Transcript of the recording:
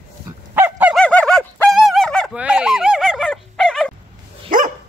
Babe.